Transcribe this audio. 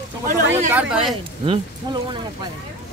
Solo una se puede. Solo una se puede.